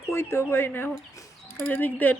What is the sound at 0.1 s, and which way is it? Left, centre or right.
Speech, left.